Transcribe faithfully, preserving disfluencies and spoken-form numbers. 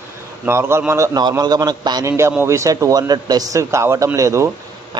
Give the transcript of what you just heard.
Normal మన నార్మల్గా మనకు పాన్ ఇండియా మూవీసే two hundred plus కావటం లేదు.